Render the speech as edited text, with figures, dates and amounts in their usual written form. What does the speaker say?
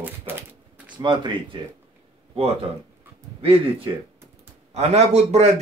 Смотрите. Вот он. Видите? Она будет бродить.